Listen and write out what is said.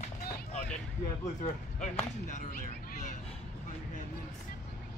Oh, it did? Yeah, it blew through. I mentioned that earlier, the behind your head and then.